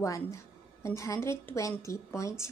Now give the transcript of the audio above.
1, 120.6.